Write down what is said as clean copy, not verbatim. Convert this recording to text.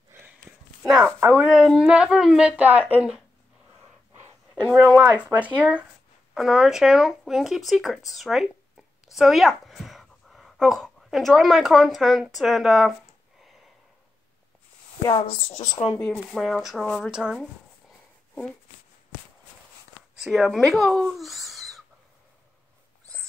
Now, I would have never admit that in real life, but here on our channel, we can keep secrets, right? So, yeah. Oh, enjoy my content, and, yeah, this is just going to be my outro every time. See ya, amigos.